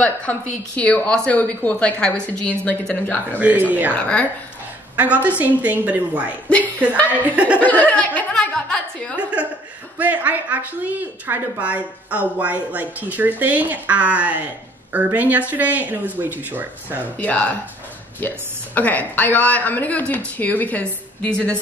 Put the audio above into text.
But comfy, cute. Also, it would be cool with like high-waisted jeans and like a denim jacket over it or something, whatever. I got the same thing, but in white. Cause I and then I got that too. But I actually tried to buy a white like t-shirt thing at Urban yesterday, and it was way too short. So yeah. Yes. Okay. I'm gonna go do two because these are the